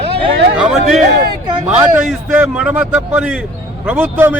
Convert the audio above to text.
కాబట్టి మాట ఇస్తే మడమ తప్పని ప్రభుత్వం.